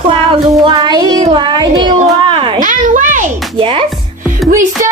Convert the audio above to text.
Clouds, why, why, why? And wait! Yes? We still